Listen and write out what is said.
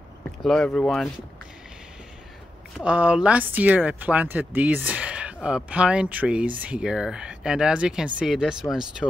Hello everyone. Last year I planted these pine trees here, and as you can see, this one's